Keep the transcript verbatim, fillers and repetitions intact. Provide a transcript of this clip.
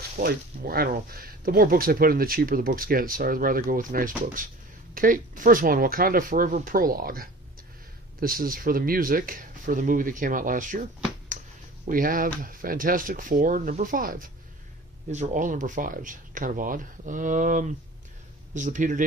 Probably more, I don't know. The more books I put in, the cheaper the books get, so I'd rather go with nice books. Okay, first one, Wakanda Forever Prologue. This is for the music for the movie that came out last year. We have Fantastic Four number five. These are all number fives. Kind of odd. Um, this is the Peter